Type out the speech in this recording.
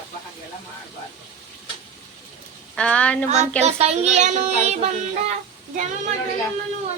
ಹಾಗೆಲ್ಲ ಮಾಡಬಾರ್ದು. ಒಂದ್ ಕೆಲ್ಸ. ತಂಗಿಯನು ಈ ಬಂಧ ಜನ್ಮ ಜನ್ಮನು.